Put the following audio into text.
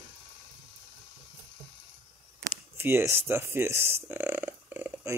Fiesta, fiesta.